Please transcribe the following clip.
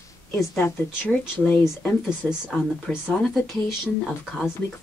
is that the Church lays emphasis on the personification of cosmic